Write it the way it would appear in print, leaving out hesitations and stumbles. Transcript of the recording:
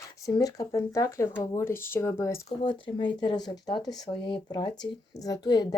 Семірка пентаклів говорить, що ви обов'язково отримаєте результати своєї праці за ту.